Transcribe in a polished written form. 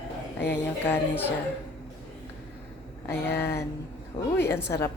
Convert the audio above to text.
Ayan yung kanin siya. Ayan. Uy, ang sarap.